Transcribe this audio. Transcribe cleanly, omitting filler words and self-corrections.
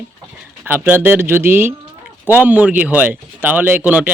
আপনাদের যদি কম মুরগি হয় তাহলে কোনো।